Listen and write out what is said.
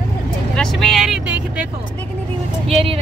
रश्मि ये रही, देखो ये रही।